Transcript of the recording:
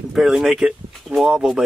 Can barely make it wobble by